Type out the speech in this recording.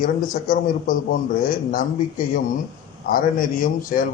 இரண்டு சக்கரம் இருப்பது போன்று நம்பிக்கையும் அறநெறியும்.